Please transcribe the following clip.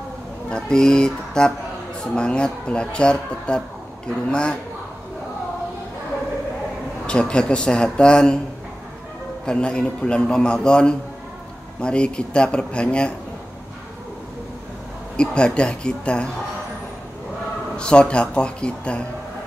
Tapi tetap semangat belajar, tetap di rumah, jaga kesehatan, karena ini bulan Ramadan. Mari kita perbanyak ibadah kita, sodakoh kita.